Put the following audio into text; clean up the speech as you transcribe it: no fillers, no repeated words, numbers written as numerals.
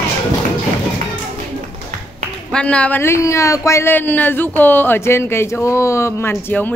Bạn Linh quay lên giúp cô ở trên cái chỗ màn chiếu một.